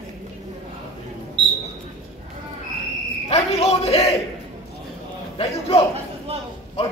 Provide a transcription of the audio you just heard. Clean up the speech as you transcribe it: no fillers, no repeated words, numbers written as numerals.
Heavy on the head. There you go.